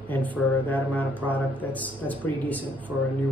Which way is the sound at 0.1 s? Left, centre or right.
Centre.